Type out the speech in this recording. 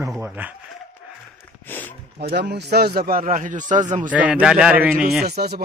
او دا موږ ستاسو دپاره راخیژو، ستاسو د مستقبل دا لارې وینئ. ستاسو.